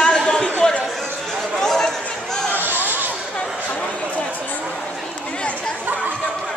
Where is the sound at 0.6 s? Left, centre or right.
Centre.